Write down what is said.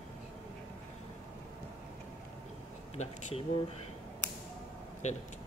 That cable. Then.